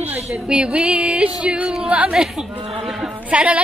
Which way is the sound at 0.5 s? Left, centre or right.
Right.